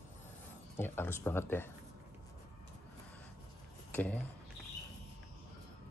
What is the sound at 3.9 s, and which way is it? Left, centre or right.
Speech, centre.